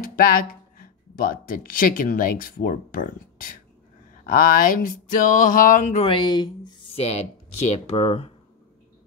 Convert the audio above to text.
Back, but the chicken legs were burnt. "I'm still hungry," said Kipper.